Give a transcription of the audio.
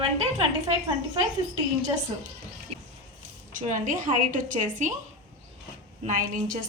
అంటే 25 25 50 ఇంచెస్. చూడండి, హైట్ వచ్చేసి 9 ఇంచెస్.